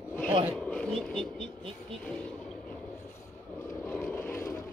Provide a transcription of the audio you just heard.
おい。